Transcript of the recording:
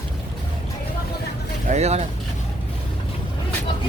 Ayun ka na.